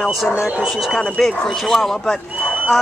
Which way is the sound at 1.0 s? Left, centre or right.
Centre.